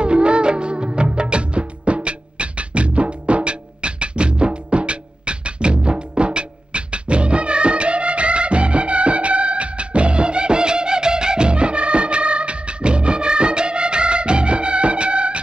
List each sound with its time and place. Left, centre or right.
0.0 s music: right